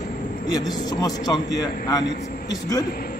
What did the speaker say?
Yeah, this is so much chunkier and it's good.